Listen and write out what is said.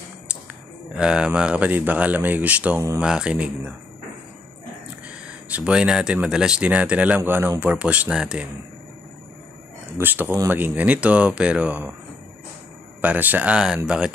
Mga kapatid, baka lang may gustong makinig, no? Sa buhay natin, madalas di natin alam kung anong purpose natin. Gusto kong maging ganito, pero para saan? Bakit?